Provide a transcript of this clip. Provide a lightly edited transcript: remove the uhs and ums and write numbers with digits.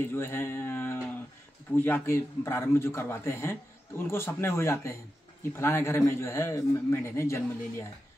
जो है पूजा के प्रारंभ जो करवाते हैं तो उनको सपने हो जाते हैं कि फलाने घर में जो है मेंढे ने जन्म ले लिया है।